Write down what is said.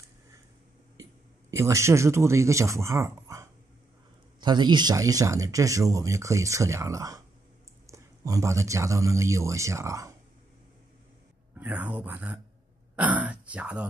有个摄氏度的一个小符号，它这一闪一闪的，这时候我们就可以测量了。我们把它夹到那个腋窝下啊，然后把它夹到。